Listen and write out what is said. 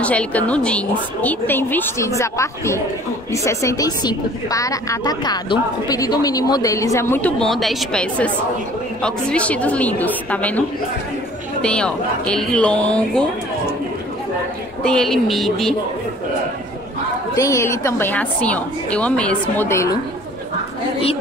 Angélica no jeans e tem vestidos a partir de 65 para atacado. O pedido mínimo deles é muito bom, 10 peças. Ó que os vestidos lindos, tá vendo? Tem, ó, ele longo, tem ele midi, tem ele também assim, ó. Eu amei esse modelo. E